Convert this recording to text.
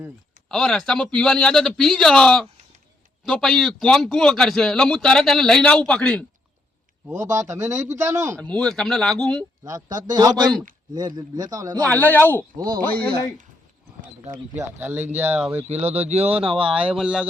હવે રસ્તામાં પીવાની આદત, પી જહ તો પછી કોમ કું કરશે? એટલે હું તરત એને લઈને આવું પકડીને. ઓ બા, તમે નહીં પીતા નો? અને હું તમને લાગુ હું? લાગતા જ નહીં. હા, તો પછી? લેતા આવો, લેતા હું હાલ જ આવું. ઓ હોય યાર. આ બધા રૂપિયા હજાર લઈને જાય. હવે પેલો તો જ્યો ને હવે આ મને લાગે.